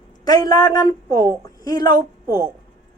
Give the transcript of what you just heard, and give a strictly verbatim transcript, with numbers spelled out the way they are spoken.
Kailangan po, hilaw po.